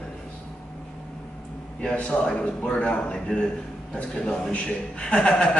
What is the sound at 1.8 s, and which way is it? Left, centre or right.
A man's voice, left.